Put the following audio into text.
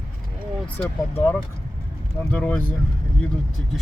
О, це подарок на дорозі. Їдуть тільки.